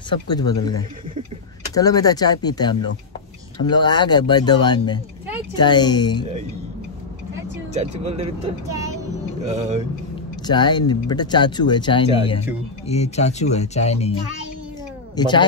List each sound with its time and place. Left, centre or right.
0.1 s speech: centre
7.7 s speech: right
9.5 s speech: right
10.4 s speech: centre
15.1 s speech: centre